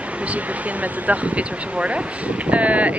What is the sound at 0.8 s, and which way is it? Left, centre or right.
Speech, right.